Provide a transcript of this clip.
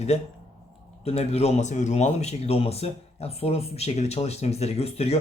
Dönebilir olması ve rulmanlı bir şekilde olması yani sorunsuz bir şekilde çalıştığını bizlere gösteriyor.